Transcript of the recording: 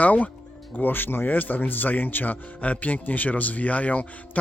Głośno jest, a więc zajęcia pięknie się rozwijają.